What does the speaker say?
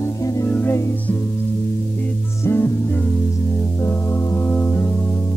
Can erase it. It's invisible.